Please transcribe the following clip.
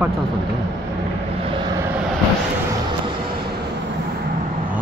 발전소인데.